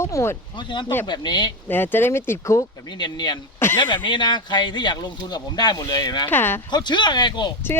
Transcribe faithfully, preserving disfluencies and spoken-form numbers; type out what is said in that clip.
หมด เพราะฉะนั้นต้องแบบนี้ เดี๋ยวจะได้ไม่ติดคุก แบบนี้เนียนๆ และแบบนี้นะ ใครที่อยากลงทุนกับผมได้หมดเลยเห็นไหม ค่ะ เขาเชื่อไงโก เชื่อ